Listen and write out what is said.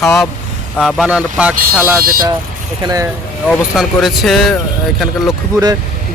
খাওয়া বানানোর পাকশালা যেটা এখানে অবস্থান করেছে এখানকার লক্ষ্মীপুরের।